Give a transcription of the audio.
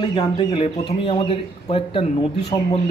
জানতে গেলে প্রথমেই আমাদের কয়েকটা নদী সম্বন্ধে।